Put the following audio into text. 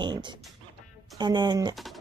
And then